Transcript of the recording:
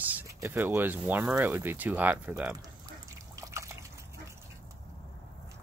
If it was warmer, it would be too hot for them.